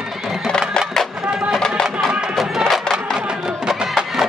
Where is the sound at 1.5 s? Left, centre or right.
Centre.